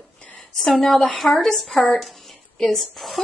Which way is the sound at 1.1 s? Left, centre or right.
Centre.